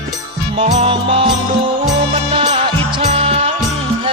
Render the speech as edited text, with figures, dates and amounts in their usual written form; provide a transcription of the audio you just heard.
มองมองดูมันน่าอิจฉา